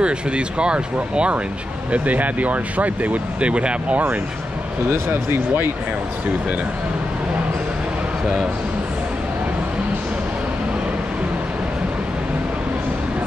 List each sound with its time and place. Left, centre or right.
0.0 s speech: right
1.9 s speech: right